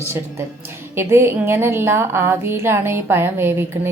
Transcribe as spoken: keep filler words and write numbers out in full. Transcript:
വേവിച്ചെടുത്ത്. ഇത് ഇങ്ങനെയല്ല, ആവിയിലാണ് ഈ പഴം വേവിക്കുന്നത്.